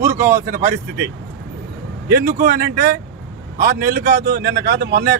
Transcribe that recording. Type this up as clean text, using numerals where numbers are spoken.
ఊరుకోవాల్సిన పరిస్థితి. ఎందుకు అని అంటే 6 నెలలు కాదు, నిన్న కాదు, మొన్నే.